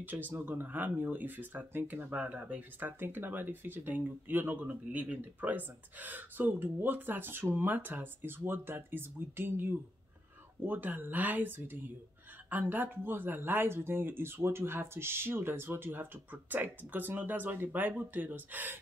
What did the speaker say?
Future is not going to harm you if you start thinking about that. But if you start thinking about the future, then you're not going to be living the present. So what that should matters is what that is within you, what that lies within you. And that what that lies within you is what you have to shield, is what you have to protect. Because, you know, that's why the Bible tells us.